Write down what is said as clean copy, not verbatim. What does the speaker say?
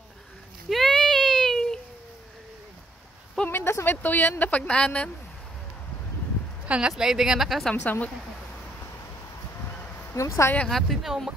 Yay! Pumintas may tuyan da pagnaanan. Hangas la idi nga nakasamsamot. Ngem sayang atin na.